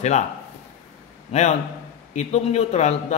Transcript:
Sila. Ngayon, itong neutral,